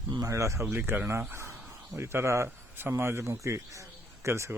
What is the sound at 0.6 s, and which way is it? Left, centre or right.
Speech, right.